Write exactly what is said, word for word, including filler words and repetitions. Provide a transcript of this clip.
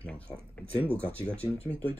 なんか全部ガチガチに決めといて。